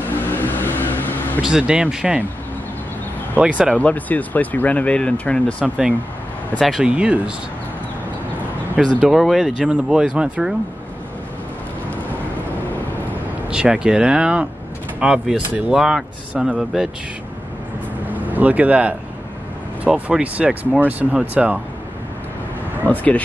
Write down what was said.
Which is a damn shame. But like I said, I would love to see this place be renovated and turned into something that's actually used. Here's the doorway that Jim and the boys went through. Check it out. Obviously locked, son of a bitch. Look at that. 1246 Morrison Hotel. Let's get a